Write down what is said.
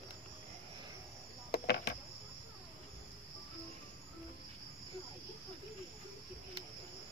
(no speech)